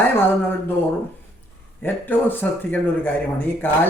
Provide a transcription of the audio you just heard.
പ്രായമാകുന്നവർ തോറും ഏറ്റവും ശ്രദ്ധിക്കേണ്ട ഒരു കാര്യമാണ് ഈ കാൽ.